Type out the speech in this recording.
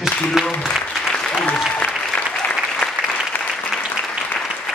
Studio.